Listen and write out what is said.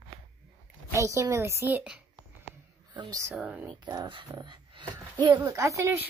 Hey, you can't really see it. So let me go. Here, look, I finished.